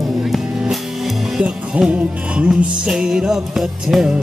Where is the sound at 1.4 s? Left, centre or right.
Centre.